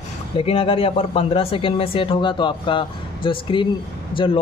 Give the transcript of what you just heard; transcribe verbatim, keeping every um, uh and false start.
लेकिन अगर यहाँ पर पंद्रह सेकेंड में सेट होगा तो आपका जो स्क्रीन जो।